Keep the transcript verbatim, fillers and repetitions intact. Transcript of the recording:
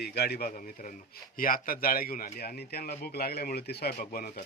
ही गाडी बघा मित्रांनो, ही आत्ताच जाळ्या घेऊन आली आणि त्यांना भूक लागल्यामुळे ते स्वयंपाक बनवतात.